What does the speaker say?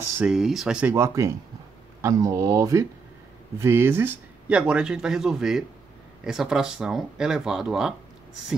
6 vai ser igual a quem? A 9 vezes, e agora a gente vai resolver essa fração elevado a 5.